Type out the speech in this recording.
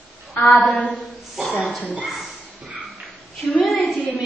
Other-centeredness. Community.